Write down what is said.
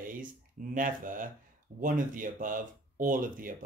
Never, one of the above, all of the above.